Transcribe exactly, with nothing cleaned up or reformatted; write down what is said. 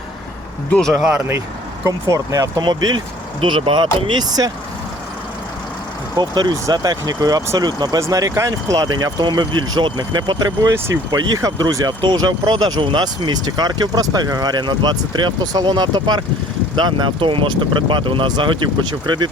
Дуже гарний, комфортний автомобіль, дуже багато місця. Повторюсь, за технікою абсолютно без нарікань. Вкладень автомобіль жодних не потребує. Сів, поїхав. Друзі, авто вже в продажу у нас в місті Харків, проспект Гагаріна, двадцять три, автосалон «Автопарк». Дане авто ви можете придбати у нас за готівку чи в кредит.